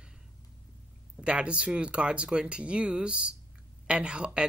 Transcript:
That is who God's going to use and